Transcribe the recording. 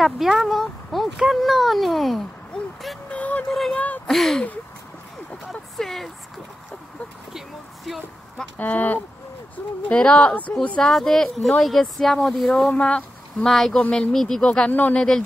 Abbiamo un cannone! Un cannone, ragazzi! Pazzesco! Che emozione! Ma sono però scusate, noi che siamo di Roma, mai come il mitico cannone del